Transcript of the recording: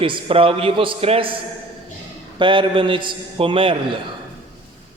Справді воскрес, первенець померлих.